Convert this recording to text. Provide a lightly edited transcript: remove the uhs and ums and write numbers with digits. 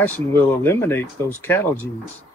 Will eliminate those cattle genes.